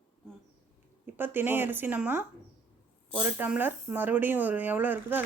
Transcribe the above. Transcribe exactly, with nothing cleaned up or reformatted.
இப்போ திணை அரிசி நம்ம ஒரு டம்ளர் மறுபடியும் ஒரு எவ்வளோ இருக்குதோ.